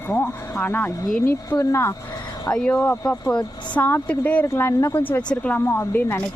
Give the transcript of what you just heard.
இருக்கும். ஆனால் இனிப்புன்னா ஐயோ அப்பா, இப்போ சாப்பிட்டுக்கிட்டே இருக்கலாம், இன்னும் கொஞ்சம் வச்சுருக்கலாமோ அப்படின்னு நினைக்கிறேன்.